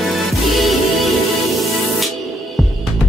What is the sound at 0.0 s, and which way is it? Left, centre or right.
Music, centre.